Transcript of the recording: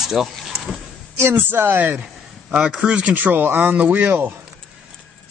Still. Inside, cruise control on the wheel.